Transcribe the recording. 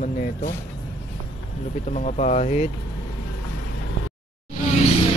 Nito. Lupit ang mga pahid.